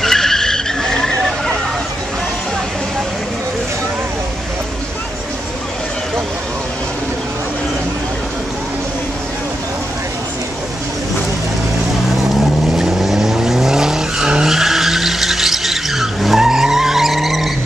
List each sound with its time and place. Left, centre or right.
0.0 s vehicle: centre
12.6 s vehicle: centre